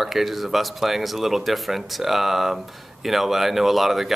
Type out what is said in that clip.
Dark ages of us playing is a little different. You know, but I know a lot of the guys.